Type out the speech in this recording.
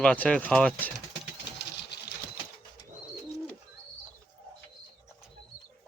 বাচ্চাকে খাওয়াচ্ছে।